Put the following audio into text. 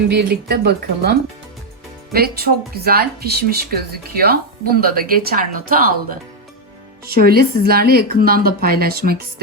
Birlikte bakalım. Ve çok güzel pişmiş gözüküyor. Bunda da geçer notu aldı. Şöyle sizlerle yakından da paylaşmak istedim.